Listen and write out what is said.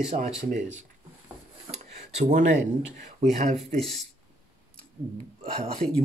This item is. To one end we have this, I think you